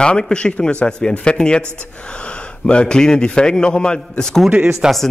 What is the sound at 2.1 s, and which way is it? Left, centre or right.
Gasp, left.